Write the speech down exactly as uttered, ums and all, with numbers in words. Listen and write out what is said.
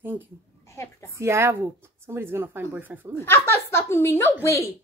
Thank you. I helped her. See, I have hope. Somebody's gonna find boyfriend for me. After slapping me, no way.